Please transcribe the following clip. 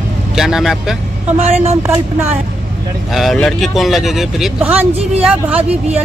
क्या नाम है आपका? हमारे नाम कल्पना है। लड़की कौन लगेगी प्रीत? भांजी भी है, भाभी भी है।